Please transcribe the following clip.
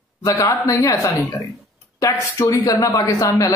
ज़कात नहीं है, ऐसा नहीं करेंगे। टैक्स चोरी करना पाकिस्तान में।